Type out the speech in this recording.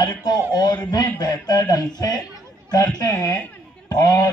को और भी बेहतर ढंग से करते हैं और।